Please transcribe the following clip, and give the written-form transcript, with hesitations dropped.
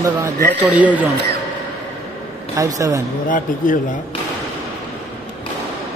ଜହ ଚଢ଼ି ଯାଉଛନ୍। 5-7। ପୁରା ଟିକି ହେଲା।